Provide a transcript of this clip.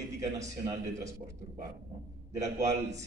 Política Nacional de Transporte Urbano, ¿no? De la cual